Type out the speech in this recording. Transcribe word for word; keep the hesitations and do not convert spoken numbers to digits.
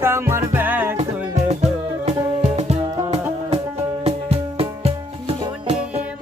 আমার ব্যাকুল হয়ে আছে। মনে।